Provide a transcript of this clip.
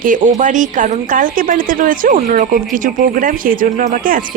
ও বাড়ি, কারণ কালকে বাড়িতে রয়েছে অন্যরকম কিছু প্রোগ্রাম, সেই জন্য আমাকে আজকে।